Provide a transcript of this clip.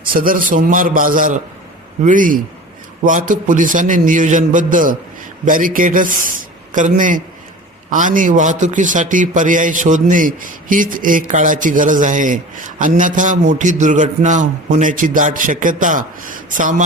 सदर सोमवार बाजार वेळी वाहतूक पोलिसांनी नियोजनबद्ध बॅरिकेड्स करणे आणि वाहतुकीसाठी पर्याय शोधणे हीच एक काळाची गरज आहे. अन्यथा मोठी दुर्घटना होण्याची दाट शक्यता.